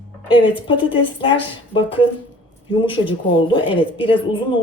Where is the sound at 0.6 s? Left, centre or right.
Centre.